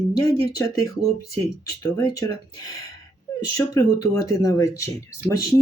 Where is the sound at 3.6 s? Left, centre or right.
Centre.